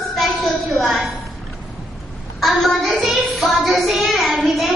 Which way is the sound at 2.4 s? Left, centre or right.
Centre.